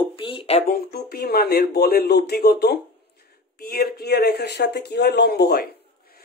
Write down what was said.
P এবং 2P মানের বলের লব্ধি কত? পি এর ক্রিয়া রেখার সাথে কি হয়? লম্ব হয়।